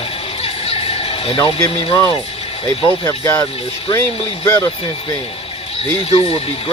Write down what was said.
And don't get me wrong, they both have gotten extremely better since then. These dudes will be great.